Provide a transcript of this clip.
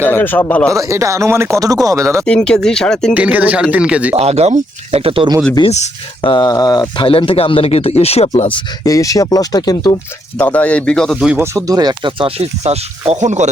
দেখেন সব ভালো। দাদা, এটা আনুমানিক কতটুকু হবে দাদা? 3 KG, 3.5 3 KG, 3.5 KG. আগাম একটা তরমুজ বীজ থাইল্যান্ড থেকে আমদানিকৃত এশিয়া প্লাস। এই এশিয়া প্লাসটা কিন্তু দাদা এই বিগত 2 বছর ধরে একটা চাষি চাষ কখন করে?